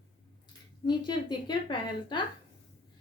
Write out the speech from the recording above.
নিচের দিকের প্যানেলটা।